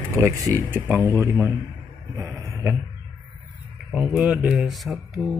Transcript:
Koleksi cupang gue di mana? Nah, kan cupang gue ada 1,